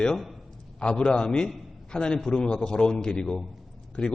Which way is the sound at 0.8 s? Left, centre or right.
Centre.